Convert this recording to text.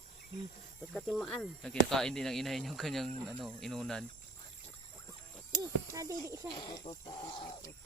Pagkatimaan. Na kinakain din ng inahin yung kanyang ano, inunan. Nadidi siya.